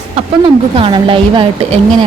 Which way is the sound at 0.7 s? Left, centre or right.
Right.